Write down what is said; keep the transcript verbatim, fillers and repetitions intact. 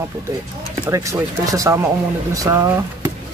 Puti. Rex White. Kaya sasama ko muna dun sa